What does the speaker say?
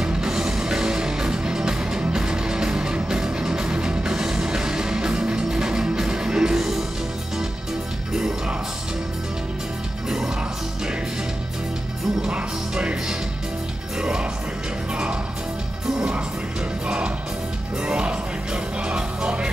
Du hast mich, du hast mich, du hast mich gefragt, du hast mich gefragt, du hast mich gefragt. Und ich